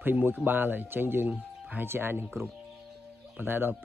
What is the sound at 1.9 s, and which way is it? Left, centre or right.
Speech, right.